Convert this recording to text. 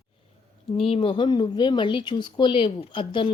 నీ మొహం నువ్వే మళ్ళీ చూసుకోలేవు అద్దంలో.